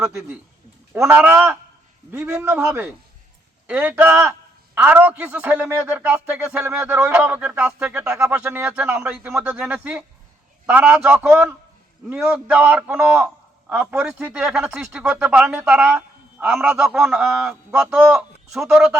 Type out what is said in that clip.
প্রতিনিধি ওনারা বিভিন্নভাবে এটা আরও কিছু ছেলে মেয়েদের কাছ থেকে, ছেলে মেয়েদের অভিভাবকের কাছ থেকে টাকা পয়সা নিয়েছেন, আমরা ইতিমধ্যে জেনেছি। তারা যখন নিয়োগ দেওয়ার কোনো পরিস্থিতি এখানে সৃষ্টি করতে পারেনি, তারা আমরা যখন গত 17।